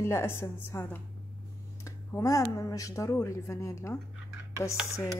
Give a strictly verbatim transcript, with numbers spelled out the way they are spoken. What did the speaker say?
Essence هذا هو ما مش ضروري الفانيلا، بس.